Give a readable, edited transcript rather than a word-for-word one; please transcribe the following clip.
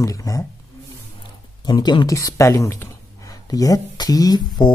लिखना है, यानी कि उनकी स्पेलिंग लिखनी। तो यह है 3 4।